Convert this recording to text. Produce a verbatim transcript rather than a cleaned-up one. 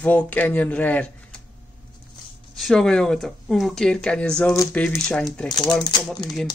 Volcanion Rare. Jongen, jongen toch. Hoeveel keer kan je zelf een baby shiny trekken? Waarom kan dat nu geen